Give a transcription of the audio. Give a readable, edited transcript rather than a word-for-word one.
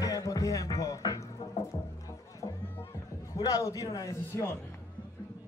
Tiempo, tiempo. El jurado tiene una decisión.